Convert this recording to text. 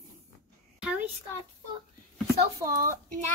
How we start for so far. Now.